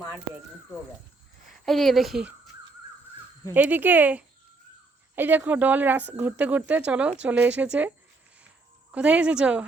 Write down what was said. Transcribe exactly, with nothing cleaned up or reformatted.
এইদিকে দেখি, এইদিকে এই দেখো ডল রাস ঘুরতে ঘুরতে চলো চলে এসেছে। কোথায় এসেছো?